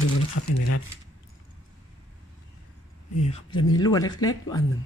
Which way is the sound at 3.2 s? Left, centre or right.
Centre.